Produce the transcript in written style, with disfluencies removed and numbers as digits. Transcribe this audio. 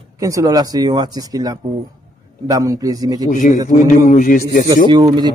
Kenso Love la se yon atis ki la pou ba moun plezi, mete plezi nan tèt moun yo, pou ede moun yo jere strès yo. Mete.